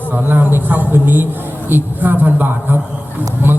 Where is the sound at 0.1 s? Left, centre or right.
Right.